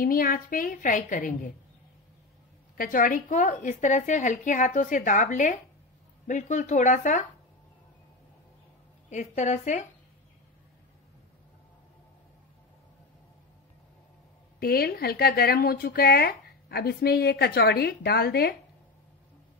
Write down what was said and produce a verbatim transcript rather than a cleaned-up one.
धीमी आंच पे ही फ्राई करेंगे। कचौड़ी को इस तरह से हल्के हाथों से दाब ले, बिल्कुल थोड़ा सा इस तरह से। तेल हल्का गर्म हो चुका है। अब इसमें ये कचौड़ी डाल दें।